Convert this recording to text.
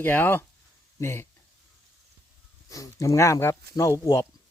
แก้ว นี่ งามๆครับนอกอวบ